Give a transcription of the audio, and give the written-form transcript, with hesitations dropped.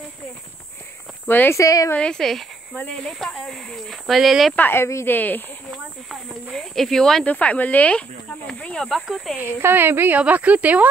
Malay say, Malay say. Malay lepak every day. Malay lepak every day. If you want to fight Malay, If you want to fight Malay, come and bring your bak kut teh. Come and bring your bak kut teh.